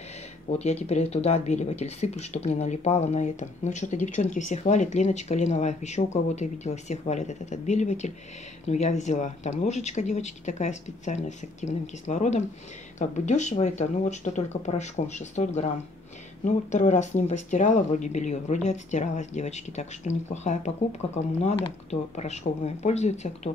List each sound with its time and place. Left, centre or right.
0.5 s speech: left